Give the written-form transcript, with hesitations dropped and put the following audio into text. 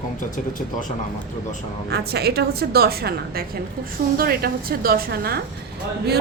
কম চাচ্ছে, এটা হচ্ছে 10 আনা, মাত্র 10 আনা। আচ্ছা, এটা হচ্ছে 10 আনা, দেখেন খুব সুন্দর, এটা হচ্ছে 10 আনা।